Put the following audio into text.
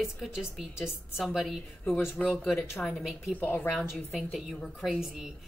This could just be just somebody who was real good at trying to make people around you think that you were crazy.